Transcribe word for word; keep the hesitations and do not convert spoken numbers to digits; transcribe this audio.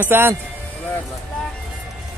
Están? Hola.